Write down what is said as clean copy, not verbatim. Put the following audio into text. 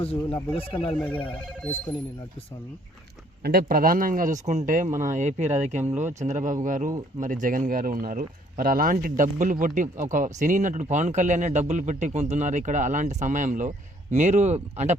రోజు నా భుజస్కంధాల మీద వేసుకొని నేను నడిపిస్తాను. అంటే ప్రధానంగా చూసుకుంటే మన ఏపీ రాజకీయంలో చంద్రబాబు గారు మరి జగన్ గారు ఉన్నారు. మరి అలాంటి డబ్బులు పెట్టి ఒక సినీ నటుడు పవన్ కళ్యాణ్ డబ్బులు పెట్టి కొంటున్నారు ఇక్కడ. అలాంటి సమయంలో మీరు అంటే